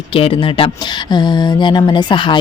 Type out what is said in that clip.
ആയിരുന്നു കേട്ടോ. ഞാൻ അമ്മനെ.